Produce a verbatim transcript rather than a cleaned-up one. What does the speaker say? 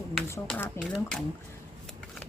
คุณมีโชคลาภในเรื่องของ